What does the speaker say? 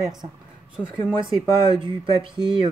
Sauf que moi, c'est pas du papier.